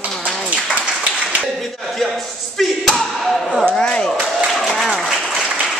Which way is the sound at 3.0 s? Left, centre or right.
Centre.